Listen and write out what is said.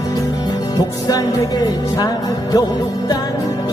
독살에게 잡혀온.